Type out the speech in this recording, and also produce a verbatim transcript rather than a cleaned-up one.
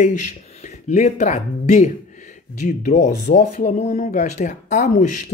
Letra D, de Drosophila melanogaster, a mosquinha.